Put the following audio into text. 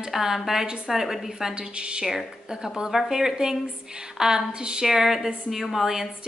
But I just thought it would be fun to share a couple of our favorite things, to share this new Molly and